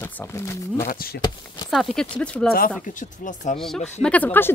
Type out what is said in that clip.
صافي ما غاتشي. صافي كتثبت في بلاصتها. صافي كتشد في بلاصتها. ما كتبقاش.